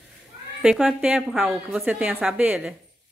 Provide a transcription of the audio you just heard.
Tem quanto tempo, Raul, que você tem essa abelha?